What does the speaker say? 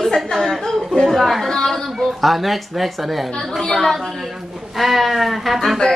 Isang taon to. Ito na nga ng buhok. Ah, next, ano yan? Kalbo niya lagi. Ah, happy